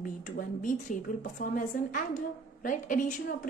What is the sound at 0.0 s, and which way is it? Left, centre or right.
A woman's voice, left.